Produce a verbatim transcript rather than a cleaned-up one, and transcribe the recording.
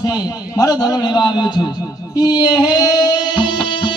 મારો દડો લેવા આવ્યો છું. યે.